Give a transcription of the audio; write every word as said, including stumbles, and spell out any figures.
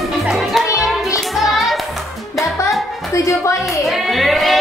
Tim Ikhlas dapat tujuh poin.